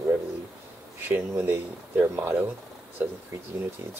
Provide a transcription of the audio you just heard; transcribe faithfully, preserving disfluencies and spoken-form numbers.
Revolution, when they their motto, Assassin's Creed's Unity. It's